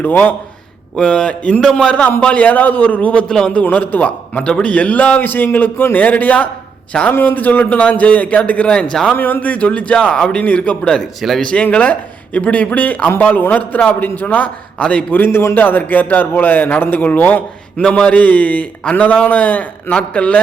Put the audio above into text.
இந்த மாதிரி தான் அம்பாள் ஏதாவது ஒரு ரூபத்தில் வந்து உணர்த்துவா. மற்றபடி எல்லா விஷயங்களுக்கும் நேரடியாக சாமி வந்து சொல்லட்டும் நான் கேட்டுக்கிறேன், சாமி வந்து சொல்லிச்சா அப்படின்னு இருக்கக்கூடாது. சில விஷயங்களை இப்படி இப்படி அம்பாள் உணர்த்துறா அப்படின்னு சொன்னால் அதை புரிந்து கொண்டு அதற்கேற்றார் போல நடந்து கொள்வோம். இந்த மாதிரி அன்னதான நாட்களில்.